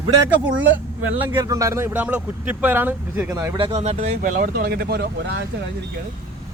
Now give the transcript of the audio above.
ഇവിടെയൊക്കെ ഫുള്ള് വെള്ളം കയറിയിട്ടുണ്ടായിരുന്നു. ഇവിടെ നമ്മൾ കുറ്റിപ്പയറാണ് കൃഷി ചെയ്തിരിക്കുന്നത്. ഇവിടെയൊക്കെ നന്നായിട്ട് വിളവെടുത്ത് തുടങ്ങിയിട്ട് ഇപ്പോൾ ഒരാഴ്ച കഴിഞ്ഞിരിക്കുകയാണ്.